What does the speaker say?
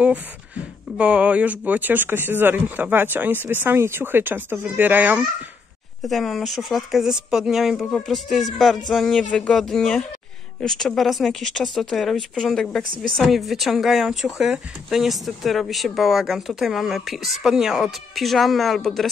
Bo już było ciężko się zorientować. Oni sobie sami ciuchy często wybierają. Tutaj mamy szufladkę ze spodniami, bo po prostu jest bardzo niewygodnie. Już trzeba raz na jakiś czas tutaj robić porządek, bo jak sobie sami wyciągają ciuchy, to niestety robi się bałagan. Tutaj mamy spodnie od piżamy albo.